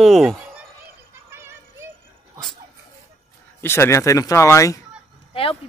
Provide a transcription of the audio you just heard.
Nossa. Ixi, a linha tá indo pra lá, hein? É o.